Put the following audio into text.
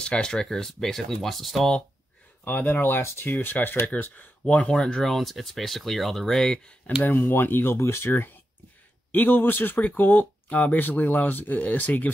Sky Strikers basically wants to stall. Then our last two Sky Strikers, one Hornet Drones, it's basically your Elder Ray, and then one Eagle Booster. Eagle Booster is pretty cool. Basically allows, say, gives